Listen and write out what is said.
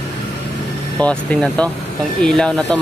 Poste na to. Itong ilaw na to.